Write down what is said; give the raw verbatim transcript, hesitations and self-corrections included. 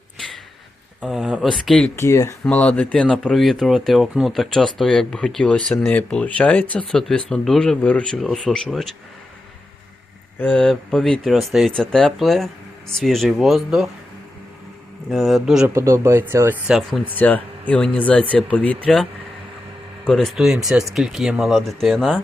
Е, Оскільки мала дитина, провітрювати окно так часто, як би хотілося, не виходить, соответственно, дуже виручив осушувач. Е, Повітря остається тепле, свіжий воздух. Е, Дуже подобається ось ця функція іонізація повітря. Користуємося, скільки є мала дитина.